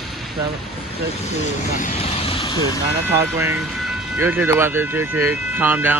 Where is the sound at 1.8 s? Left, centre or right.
Left.